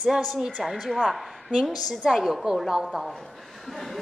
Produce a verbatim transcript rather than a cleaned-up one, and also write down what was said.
实际上心里讲一句话：您实在有够唠叨的。